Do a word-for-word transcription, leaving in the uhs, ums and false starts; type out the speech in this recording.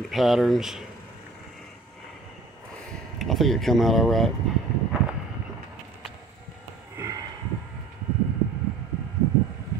Patterns. I think it come out all right.